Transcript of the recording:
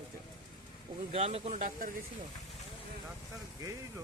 ওখানে গ্রামে কোনো ডাক্তার গেছিল? ডাক্তার গেছিল।